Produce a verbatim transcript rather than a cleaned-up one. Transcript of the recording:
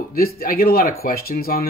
This I get a lot of questions on